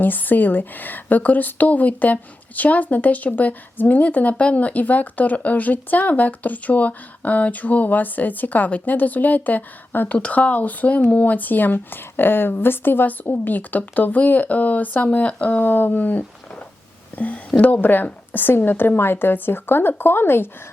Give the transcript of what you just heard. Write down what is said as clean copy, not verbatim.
Сили. Використовуйте час на те, щоб змінити, напевно, і вектор життя, вектор, чого вас цікавить. Не дозволяйте тут хаосу, емоціям вести вас у бік. Тобто ви саме добре, сильно тримайте оцих коней.